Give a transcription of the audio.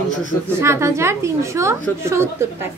7370 টাকা।